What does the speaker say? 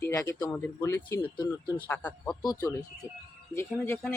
এর আগে তোমাদের বলেছি নতুন নতুন শাখা কত চলে এসেছে, যেখানে যেখানে।